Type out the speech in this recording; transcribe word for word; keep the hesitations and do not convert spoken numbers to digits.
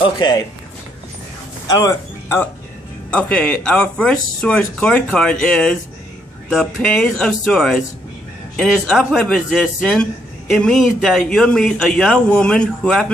Okay. Our, our okay, our first Swords court card is the Page of Swords. In its upright position, it means that you'll meet a young woman who happens